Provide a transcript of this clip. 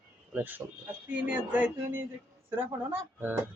অনেক সুন্দর। আর তিনের জাইতুনি যে সূরা পড়ো না? হ্যাঁ।